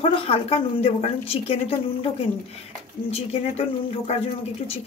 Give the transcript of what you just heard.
এখন হালকা নুন দেবো, কারণ চিকেনে তো নুন ঢোকেনি। চিকেনে তো নুন ঢোকার জন্য আমাকে একটু চিকেন।